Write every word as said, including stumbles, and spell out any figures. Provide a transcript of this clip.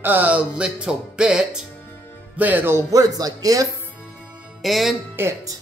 A little bit. Little words like if and it.